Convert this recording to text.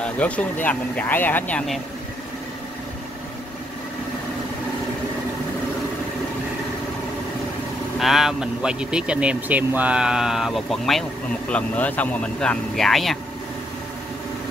Rớt xuống thì mình gãi ra hết nha anh em. Mình quay chi tiết cho anh em xem bộ phận máy một lần nữa, xong rồi mình làm gãi nha.